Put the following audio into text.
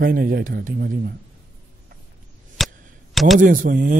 နဲ့ရိုက်ထားတာဒီမှာခေါင်းစဉ်ဆိုရင